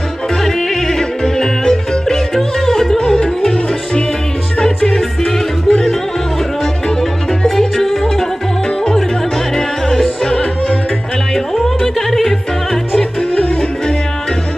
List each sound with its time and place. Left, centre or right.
0.4 s music: centre
4.8 s music: centre
7.4 s music: centre
7.8 s music: centre
9.6 s music: centre
13.3 s music: left